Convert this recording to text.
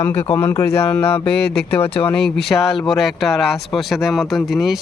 আমাকে কমেন্ট করে জানাবে। দেখতে পাচ্ছ অনেক বিশাল বড় একটা রাজপ্রাসাদের মতন জিনিস।